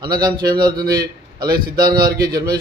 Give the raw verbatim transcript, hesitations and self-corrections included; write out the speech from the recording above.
అన్నదానం చేయడం జరుగుతుంది. అలాగే సిద్ధాంత్ గారికి జన్మేష్.